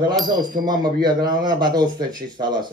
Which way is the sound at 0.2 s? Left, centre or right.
Centre.